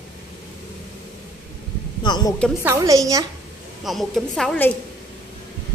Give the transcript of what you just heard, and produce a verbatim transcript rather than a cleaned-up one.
Ngọn một chấm sáu ly nha. Ngọn một chấm sáu ly.